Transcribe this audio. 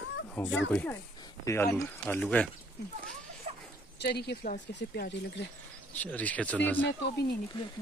हो गया कोई। ये आलू, आलू है। चेरी के फ्लावर्स कैसे प्यारे लग रहे हैं। चेरी के तो सेब में तो भी नहीं निकले।